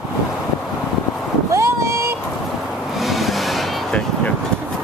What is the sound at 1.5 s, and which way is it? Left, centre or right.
Boat, right.